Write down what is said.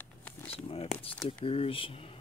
Some Avid stickers.